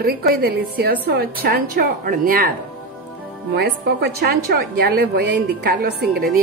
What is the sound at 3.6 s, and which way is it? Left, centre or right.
A woman's voice, right.